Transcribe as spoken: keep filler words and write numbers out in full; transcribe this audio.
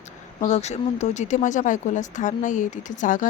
मग अक्षय म्हणतो, जिथे माझ्या बायकोला स्थान नाही आहे तिथे जागा.